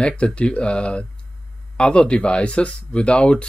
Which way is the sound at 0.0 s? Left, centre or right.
Left.